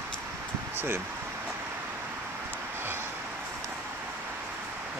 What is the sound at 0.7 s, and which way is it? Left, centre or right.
Speech, right.